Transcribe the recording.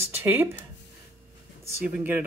Tape. Let's see if we can get it.